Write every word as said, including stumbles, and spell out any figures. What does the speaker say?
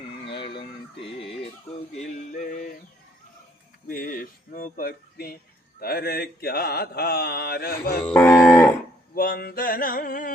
തീർക്കുകില്ലേ? വിഷ്ണുപത്നി തരയ്ക്കാധാരവ വന്ദനം.